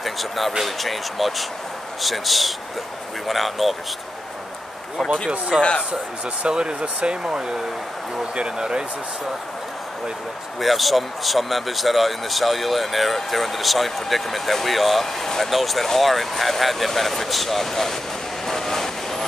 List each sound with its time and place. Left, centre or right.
0.0 s speech: centre
5.5 s speech: centre
6.4 s speech: right
7.2 s speech: right
10.6 s speech: centre
15.2 s speech: centre
15.5 s speech: centre
18.5 s train: centre